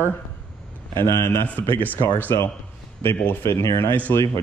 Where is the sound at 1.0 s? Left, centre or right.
Left.